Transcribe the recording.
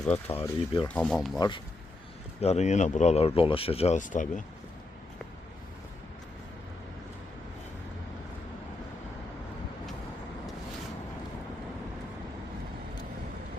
Burada tarihi bir hamam var. Yarın yine buraları dolaşacağız tabi.